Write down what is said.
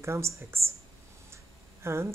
Becomes x. And